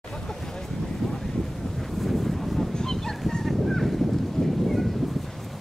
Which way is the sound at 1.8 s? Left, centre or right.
Centre.